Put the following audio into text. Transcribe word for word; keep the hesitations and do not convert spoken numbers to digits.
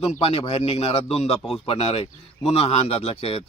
पाणी बाहेर निघणारा दोनदा पाऊस पडणार आहे, म्हणून हा अंदाज लक्षात येतो.